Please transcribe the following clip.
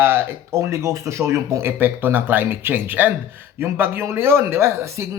It only goes to show yung pong epekto ng climate change. And yung Bagyong Leon, di ba?